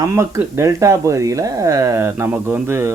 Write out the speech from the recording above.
நமக்கு டெல்டா பகுதியில் நமக்கு வந்து.